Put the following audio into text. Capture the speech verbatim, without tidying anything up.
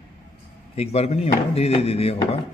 एक बार में नहीं होगा, धीरे धीरे धीरे होगा।